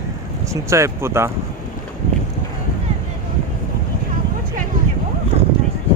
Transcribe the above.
진짜 예쁘다.